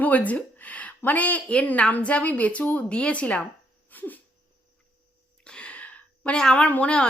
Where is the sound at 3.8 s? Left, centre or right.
Left.